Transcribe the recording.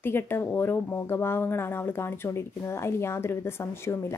വൃത്തികെട്ട ഓരോ മുഖഭാവങ്ങളാണ് അവൾ കാണിച്ചുകൊണ്ടിരിക്കുന്നത്. അതിൽ യാതൊരുവിധ സംശയവുമില്ല.